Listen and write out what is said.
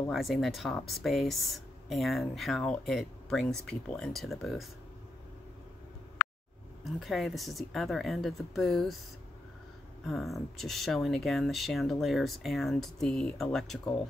Utilizing the top space and how it brings people into the booth. Okay, this is the other end of the booth. Just showing again the chandeliers and the electrical.